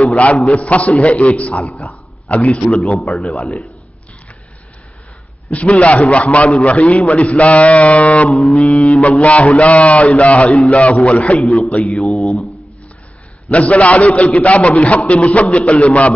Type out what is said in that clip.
इमरान में फसल है एक साल का, अगली सूरत जो हम पढ़ने वाले हैं। बिस्मिल्लाहिर्रहमानिर्रहीम। अलिफ लाम मीम। अल्लाहु ला इलाहा इल्ला हुवल हय्युल क़य्यूम। नज़्ज़ल अलैकल किताब बिल हक्क मुसद्दिक़न लिमा।